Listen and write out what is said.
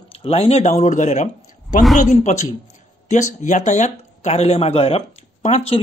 लाई नै डाउनलोड गरेर 15 दिनपछि त्यस यातायात कार्यालयमा गएर 500।